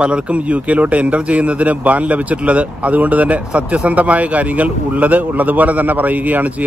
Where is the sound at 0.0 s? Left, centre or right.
Right.